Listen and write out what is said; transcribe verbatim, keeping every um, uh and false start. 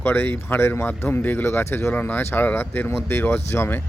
করে এই ভাঁড়ের মাধ্যম দিয়ে এগুলো গাছে ঝোলানো হয়, সারা রাত এর মধ্যেই রস জমে।